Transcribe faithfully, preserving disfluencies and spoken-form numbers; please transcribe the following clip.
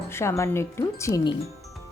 সামান্য একটু চিনি।